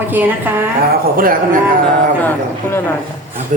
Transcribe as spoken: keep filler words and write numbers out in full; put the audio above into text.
เคนะคะ ครับขอบคุณหลายๆคุณแม่ครับ ค่ะขอบคุณหลายๆจ้ะ อ่า